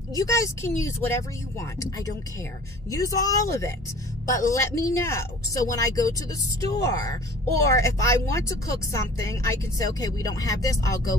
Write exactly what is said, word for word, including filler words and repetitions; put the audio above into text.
You guys can use whatever you want. I don't care. Use all of it, but let me know. So when I go to the store, or if I want to cook something, I can say, okay, we don't have this. I'll go